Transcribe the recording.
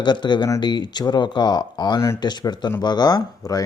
జాగ్రత్తగా వినండి. చివర ఒక ఆన్లైన్ టెస్ట్ పెడతాను, బాగా రాయండి.